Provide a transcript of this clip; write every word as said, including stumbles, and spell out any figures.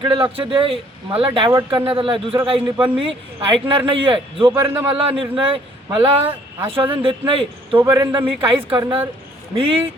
इकडे लक्ष दे. मला डायव्हर्ट करण्यात आलं आहे, दुसरं काहीच नाही. पण मी ऐकणार नाही आहे. जोपर्यंत मला निर्णय, मला आश्वासन देत नाही, तोपर्यंत मी काहीच करणार मी.